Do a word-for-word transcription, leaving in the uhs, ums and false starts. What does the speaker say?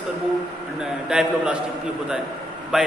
वो डायप्लोब्लास्टिक भी होता है। बाय।